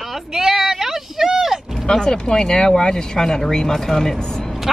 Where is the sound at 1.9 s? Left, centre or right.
Left.